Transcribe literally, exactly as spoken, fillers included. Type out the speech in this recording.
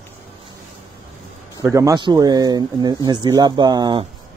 וגם משהו, נזילה ב...